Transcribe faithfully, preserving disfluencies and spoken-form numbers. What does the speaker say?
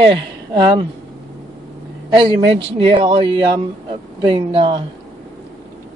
Yeah, um, as you mentioned, yeah, I um been uh,